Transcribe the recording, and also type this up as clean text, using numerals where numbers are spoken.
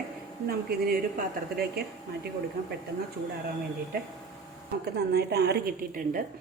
നമുക്കിതിനെ ഒരു പാത്രത്തിലേക്ക് മാറ്റി കൊടുക്കാം, പെട്ടെന്ന് ചൂടാറാൻ വേണ്ടിയിട്ട്. നമുക്ക് നന്നായിട്ട് ആറി കിട്ടിയിട്ടുണ്ട്.